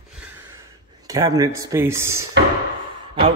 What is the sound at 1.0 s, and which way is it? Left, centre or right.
A man's voice, centre.